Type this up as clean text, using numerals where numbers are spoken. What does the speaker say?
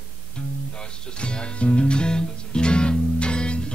No, it's just an accent. That's.